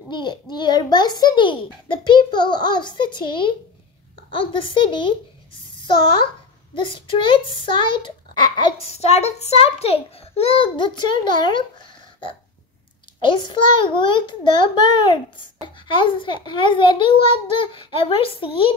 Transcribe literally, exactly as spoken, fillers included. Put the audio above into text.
nearby city. The people of city of the city saw the strange sight and started shouting, "Look, the turtle is flying with the birds. Has, has anyone ever seen